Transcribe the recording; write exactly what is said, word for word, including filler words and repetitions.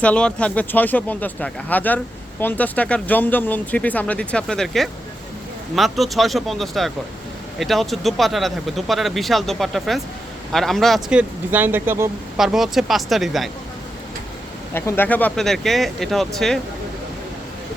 সালোয়ার থাকবে ছয়শো পঞ্চাশ টাকা। হাজার পঞ্চাশ টাকার জমজম loan three piece আমরা দিচ্ছি আপনাদেরকে মাত্র ছয়শো পঞ্চাশ টাকা করে। এটা হচ্ছে দোপাট্টাটা থাকবে, দোপাট্টাটা বিশাল দোপাট্টা ফ্রেন্ডস। আর আমরা আজকে ডিজাইন দেখতে পারবো হচ্ছে পাঁচটা ডিজাইন। এখন দেখাবো আপনাদেরকে, এটা হচ্ছে।